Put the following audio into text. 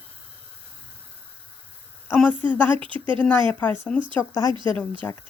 Ama siz daha küçüklerinden yaparsanız çok daha güzel olacaktır.